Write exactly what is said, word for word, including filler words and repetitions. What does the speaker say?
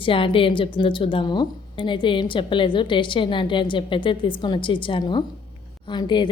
Aunty ఏం చెప్తుందో చూద్దాము. నేనైతే ఏం చెప్పలేదు, టేస్ట్ చేయండి ఆంటీ అని చెప్పి అయితే తీసుకొని వచ్చి ఇచ్చాను. ఆంటీ అయితే.